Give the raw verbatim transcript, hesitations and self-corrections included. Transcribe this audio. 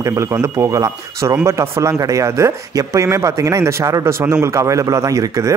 டெம்பிளுக்கு வந்து போகலாம். ஸோ ரொம்ப டஃப்லாம் கிடையாது. எப்பயுமே பார்த்தீங்கன்னா இந்த ஷேர் ஆட்டோஸ் வந்து உங்களுக்கு அவைலபிளாக தான் இருக்குது.